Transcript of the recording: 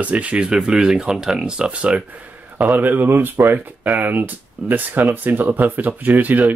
There's issues with losing content and stuff, so I've had a bit of a month's break, and this kind of seems like the perfect opportunity to